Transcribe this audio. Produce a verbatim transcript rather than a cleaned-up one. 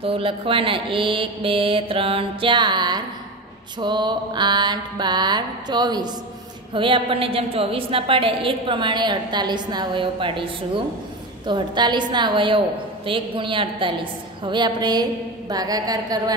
તો લખવાના એક, બે, ત્રણ, ચાર, છ, આઠ, બાર, ચોવીસ. હવે આપણને જેમ ચોવીસના પાડ્યા એ જ પ્રમાણે અડતાલીસના અવયવ પાડીશું. તો અડતાલીસના અવયવો તો એક ગુણ્યા અડતાલીસ. હવે આપણે ભાગાકાર કરવા.